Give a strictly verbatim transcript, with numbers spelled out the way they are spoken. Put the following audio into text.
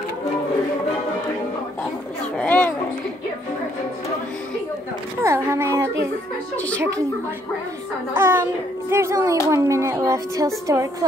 That was forever. Hello, how may I help you? Just checking out. Um, there's only one minute left till store closes.